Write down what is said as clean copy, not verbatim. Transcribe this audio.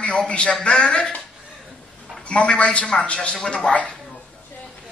Me up, he said, "Bernard, I'm on my way to Manchester with the wife."